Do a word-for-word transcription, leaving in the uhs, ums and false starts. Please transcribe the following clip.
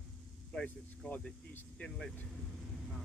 Place that's called the East Inlet.